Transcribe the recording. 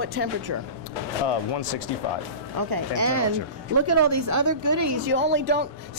What temperature? 165. Okay, and look at all these other goodies. You only don't